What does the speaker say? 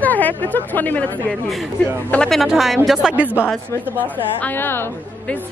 The heck? It took 20 minutes to get here. Filipino time, just like this bus. Where's the bus at? I know. This.